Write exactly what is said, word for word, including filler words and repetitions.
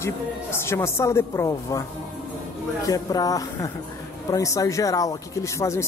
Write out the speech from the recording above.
De, se chama sala de prova, que é para para ensaio geral, aqui que eles fazem.